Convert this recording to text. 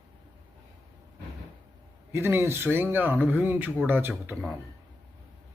ఇది నేను స్వయంగా అనుభవించి కూడా చెబుతున్నాను.